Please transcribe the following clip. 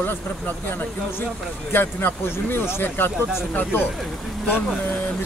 Πρέπει να βγει ανακοίνωση για την αποζημίωση 100% των.